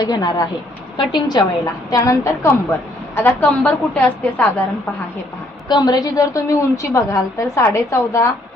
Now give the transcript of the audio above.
घेणार आहे कटिंगच्या वेळेला. त्यानंतर कंबर. आता कंबर कुठे असते साधारण पहा, हे पहा. कमरेची जर तुम्ही उंची बघाल तर 14.5.